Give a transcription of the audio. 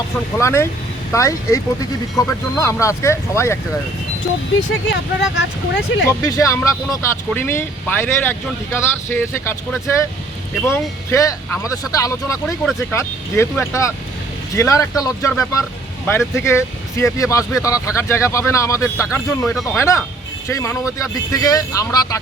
Option খোলা নেই, তাই এই প্রতীকী বিক্ষোভের জন্য আমরা আজকে সবাই এক জায়গায় হয়েছি। 24-এ কি আপনারা কাজ করেছিলেন? 24-এ আমরা কোনো কাজ করিনি। বাইরের একজন ঠিকাদার সে এসে কাজ করেছে এবং সে আমাদের সাথে আলোচনা করেই করেছে কাজ। যেহেতু একটা জেলার একটা লজ্জার ব্যাপার, বাইরের থেকে সিএপিএফ আসবে, তারা থাকার জায়গা পাবে না আমাদের টাকার জন্য, এটা তো হয় না। সেই মানবাধিকার দিক থেকে আমরা।